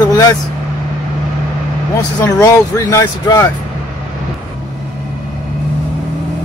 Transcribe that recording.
Nevertheless, once it's on the road, it's really nice to drive.